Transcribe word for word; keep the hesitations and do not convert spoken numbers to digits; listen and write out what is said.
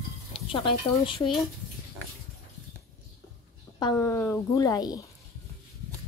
Tsaka itong shrimp, pang gulay.